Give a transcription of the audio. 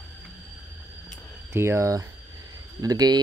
Thì cái.